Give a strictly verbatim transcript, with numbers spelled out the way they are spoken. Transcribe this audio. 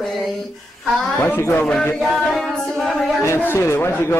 Why don't you go over and get, Aunt Celia, why don't you go